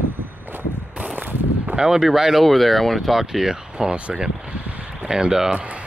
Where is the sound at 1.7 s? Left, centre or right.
Centre.